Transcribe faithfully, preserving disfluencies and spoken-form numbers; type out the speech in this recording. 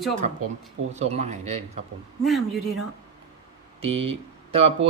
ชม ครับผมปูส่งมาให้ได้ครับผม งามอยู่ดีเนาะ ตีแต่ว่าปู